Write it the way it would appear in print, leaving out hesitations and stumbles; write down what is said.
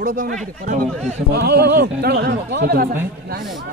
ପରବର୍ତ୍ତୀ ସମୟରେ କୌଣସି ଟାଇମ୍ ସୁଯୋଗ ନାହିଁ।